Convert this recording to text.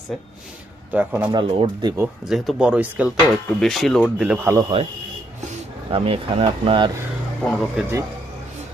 তো এখন আমরা লোড দিব, যেহেতু বড় স্কেল তো একটু বেশি লোড দিলে ভালো হয়। আমি এখানে আপনার 15 কেজি।